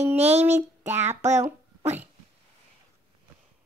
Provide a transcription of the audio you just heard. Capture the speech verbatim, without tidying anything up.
My name is Dapple.